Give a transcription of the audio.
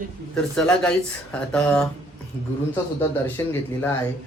तर चला गाईच, आता गुरूंचा सुद्धा दर्शन घेतलेलं आहे.